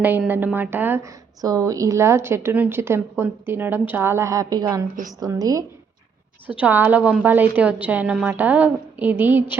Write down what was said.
అయిందన్నమాట. సో ఇలా చెట్టు నుంచి తెంపుకొని తినడం చాలా హ్యాపీగా అనిపిస్తుంది. సో చాలా వంబాలు అయితే వచ్చాయన్నమాట. ఇది.